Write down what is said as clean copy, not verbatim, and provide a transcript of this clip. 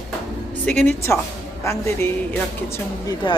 시그니처 빵들이 이렇게 준비되어.